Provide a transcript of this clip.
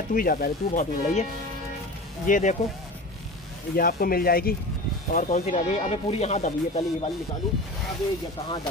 तू ही जा पहले, तू बहुत उड़ रही है। ये देखो ये आपको मिल जाएगी। और कौन सी रह गई? अबे पूरी यहाँ दबी है, पहले ये वाली निकालूँ। अबे ये कहाँ।